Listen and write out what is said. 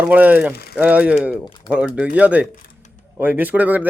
তারপরে ইয়ে দে, ওই বিস্কুটের প্যাকেট।